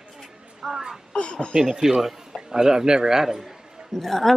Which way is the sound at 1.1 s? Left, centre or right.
Left.